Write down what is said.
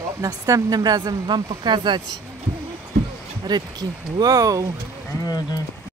Następnym razem Wam pokazać rybki. Wow!